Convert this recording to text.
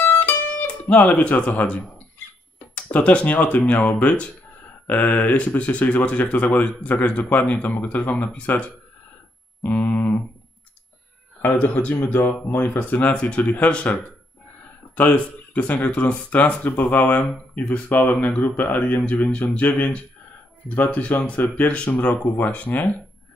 No ale wiecie, o co chodzi. To też nie o tym miało być. Jeśli byście chcieli zobaczyć, jak to zagrać dokładniej, to mogę też wam napisać. Ale dochodzimy do mojej fascynacji, czyli Hair Shirt. To jest piosenka, którą stranskrybowałem i wysłałem na grupę AliM99 w 2001 roku właśnie.